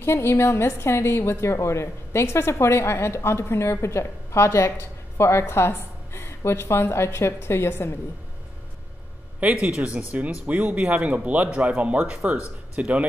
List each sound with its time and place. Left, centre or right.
0.0 s a woman's voice: left
9.4 s speech: right